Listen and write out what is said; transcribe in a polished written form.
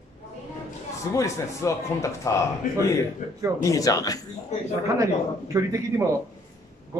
すごいですね、ツアーコンダクター。ニギちゃん。かなり距離的にも。